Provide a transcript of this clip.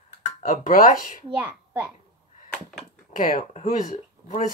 A brush? Yeah, brush. Okay, what is